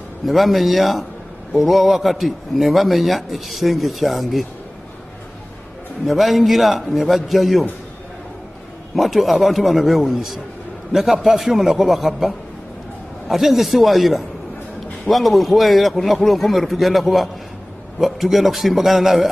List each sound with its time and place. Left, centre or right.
0.2 s a man's voice: centre
6.0 s a man's voice: centre
8.9 s a man's voice: centre